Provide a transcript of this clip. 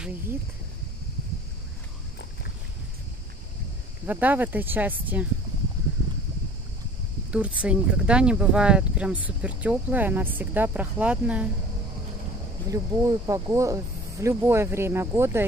Вид. Вода в этой части Турции никогда не бывает прям супер теплая, она всегда прохладная в любую погоду, в любое время года.